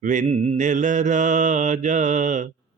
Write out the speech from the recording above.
వెన్నెల రాజా.